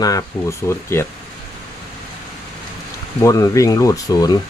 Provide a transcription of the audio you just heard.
นาปู่07 บนวิ่งรูด0